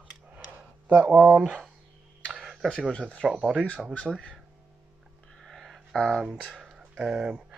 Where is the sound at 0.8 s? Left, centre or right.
Right.